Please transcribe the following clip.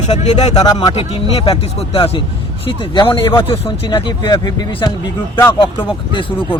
পয়সা দিয়ে দেয়, তারা মাঠে টিম নিয়ে প্র্যাকটিস করতে আসে। শীত যেমন এবছর শুনছি নাকি fifth division B গ্রুপটা অক্টোবর থেকে শুরু করবে।